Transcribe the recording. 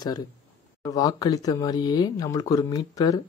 அவர் வாக்களித்த மாதிரியே நம்மளுக்கு ஒரு மீட்பர்.